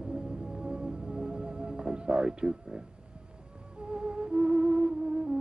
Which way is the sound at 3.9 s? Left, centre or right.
Right.